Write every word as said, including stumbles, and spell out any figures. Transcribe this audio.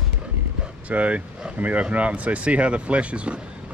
So, and we open it up and say, see how the flesh is